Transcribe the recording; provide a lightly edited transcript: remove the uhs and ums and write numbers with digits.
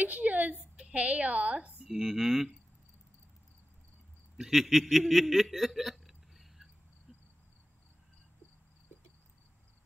Just chaos. Mm-hmm.